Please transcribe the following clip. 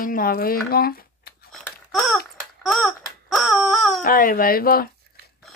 가위바위보. 가위바위보.